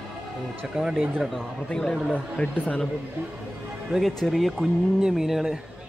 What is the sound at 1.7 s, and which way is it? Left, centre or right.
Speech, centre.